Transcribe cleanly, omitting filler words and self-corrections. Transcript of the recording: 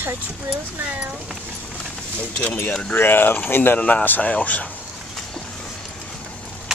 Touch wheels now. Don't tell me how to drive. Ain't that a nice house?